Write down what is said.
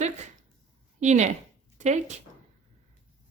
Yine tek.